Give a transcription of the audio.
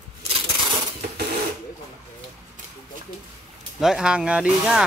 Đấy, hàng đi nhá.